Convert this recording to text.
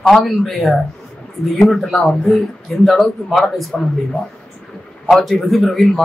ஆவினுடைய இந்த யூனிட் எல்லாம் வந்து எந்த அளவுக்கு மாடர்னைஸ் பண்ண முடியுமோ அவற்றை வெகு விரைவில்.